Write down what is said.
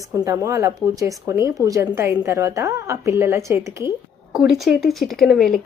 చేసుకుంటామో అలా పూజ చేసుకొని పూజ అంతా అయిన తర్వాత ఆ పిల్లల చేతికి కుడి చేతి చిటికెన వేలికి.